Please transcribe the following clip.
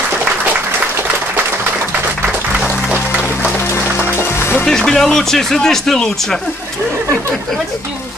Ну ти ж біля лучшої сидиш, ти лучша. Почти.